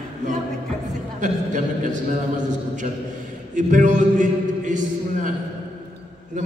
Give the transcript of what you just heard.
No. Ya me cansé nada más de escuchar. Pero es una